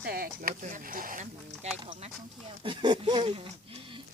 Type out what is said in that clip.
แต่ แล้วแต่ น้ำจิตน้ำใจของนักท่องเที่ยว